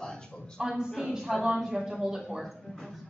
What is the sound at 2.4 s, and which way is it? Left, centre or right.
Speech, centre.